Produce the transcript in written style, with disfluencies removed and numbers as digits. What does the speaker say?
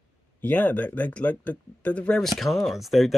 Yeah, they're the rarest cards.